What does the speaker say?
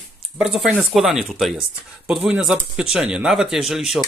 Bardzo fajne składanie tutaj jest. Podwójne zabezpieczenie. Nawet jeżeli się